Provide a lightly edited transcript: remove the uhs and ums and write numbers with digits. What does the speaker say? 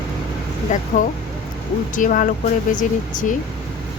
দেখো, উল্টিয়ে ভালো করে ভেজে নিচ্ছি।